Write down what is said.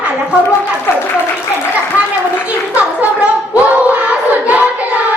และเข้าร่วมกับสวนชมรมดีเด่นระดับภาคในวันนี้อีก2ชมรม ว้าวสุดยอดไปเล